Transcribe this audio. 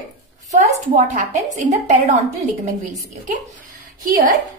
First, what happens in the periodontal ligament, we'll see, okay. Here,